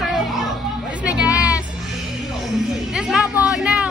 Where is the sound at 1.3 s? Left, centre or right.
Centre.